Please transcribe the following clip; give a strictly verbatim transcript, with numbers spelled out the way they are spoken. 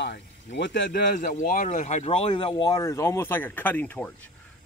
And what that does, that water, the hydraulic of that water is almost like a cutting torch.